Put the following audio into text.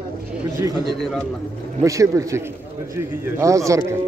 بلجيكي. ماشي بلجيكي. بلجيكية. زرقاء.